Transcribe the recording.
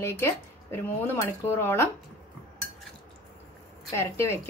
ഒരു 3 മണിക്കൂറോളം പുരട്ടി വെക്കാം.